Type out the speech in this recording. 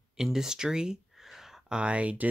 industry. I did.